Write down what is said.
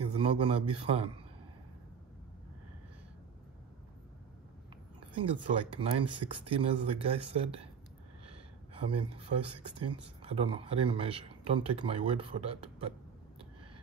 It's not gonna be fun. I think it's like 9/16 as the guy said. I mean 5/16. I don't know. I didn't measure. Don't take my word for that, but.